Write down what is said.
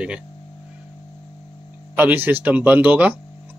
देंगे। अभी सिस्टम बंद होगा।